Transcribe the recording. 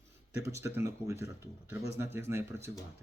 Треба читати наукову літературу, треба знати, як з нею працювати.